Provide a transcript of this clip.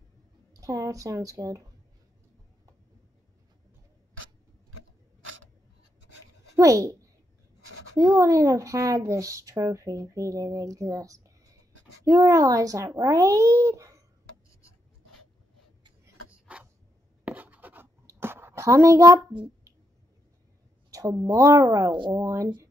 Okay, that sounds good. Wait, we wouldn't have had this trophy if he didn't exist. You realize that, right? Coming up tomorrow on